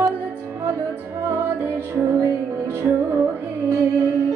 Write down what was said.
ছল ছল এসো এসো হে।